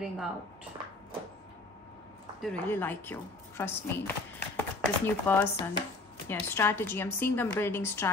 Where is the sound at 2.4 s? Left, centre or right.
Centre.